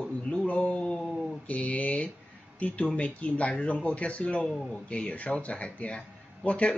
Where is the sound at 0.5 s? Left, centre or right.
Left.